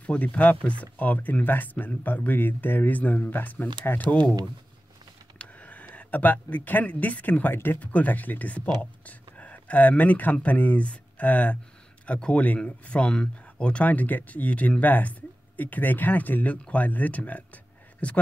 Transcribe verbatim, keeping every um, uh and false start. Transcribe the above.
For the purpose of investment, but really there is no investment at all. Uh, but the can, this can be quite difficult actually to spot. Uh, many companies uh, are calling from or trying to get you to invest. It, they can actually look quite legitimate. It's quite